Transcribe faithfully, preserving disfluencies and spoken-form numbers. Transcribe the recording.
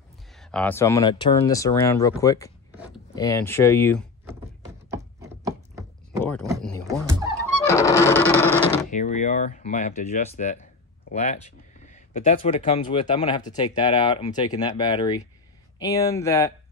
Uh, so I'm gonna turn this around real quick and show you. Lord, what in the world? Here we are. I might have to adjust that latch, but that's what it comes with. I'm gonna have to take that out. I'm taking that battery and that.